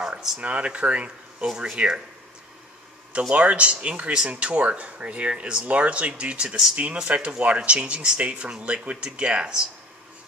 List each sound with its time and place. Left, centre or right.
0.4 s speech: right
3.1 s speech: right